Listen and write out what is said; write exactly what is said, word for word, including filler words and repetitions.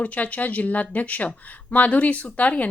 मोर्चाच्या जिल्हाध्यक्ष माधुरी सुतार यांनी.